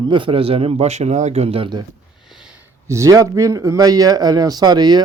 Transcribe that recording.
Müfrezenin başına gönderdi. Ziyad bin Ümeyye el-Ensari'yi.